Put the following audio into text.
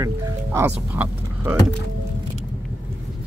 I also pop the hood.